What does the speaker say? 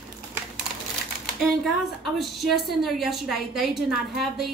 And guys, I was just in there yesterday. They did not have these.